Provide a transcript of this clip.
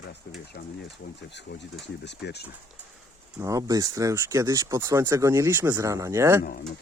Teraz to wiesz, a nie słońce wschodzi, to jest niebezpieczne. No, bystre już kiedyś pod słońce goniliśmy z rana, nie? No.